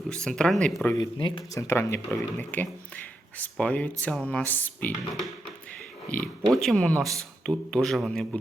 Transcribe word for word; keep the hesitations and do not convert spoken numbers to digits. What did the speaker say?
Центральний провідник, центральні провідники спаюються у нас спільно. І потім у нас тут теж вони будуть.